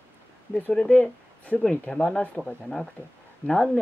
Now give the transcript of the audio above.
で、それですぐに手放すとかじゃなくて、何年